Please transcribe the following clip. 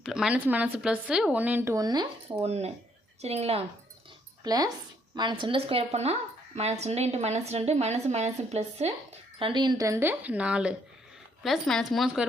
Minus minus plus, ஒன்று into ஒன்று ஒன்று, சரிங்களா? ப்ளஸ் மைனஸ் ரெண்டு ஸ்கொயர் பண்ணால் மைனஸ் ரெண்டு இன்ட்டு மைனஸ் ரெண்டு, minus minus plus, ரெண்டு இன்ட்டு ரெண்டு நாலு. ப்ளஸ் மைனஸ் மூணு ஸ்கொயர்.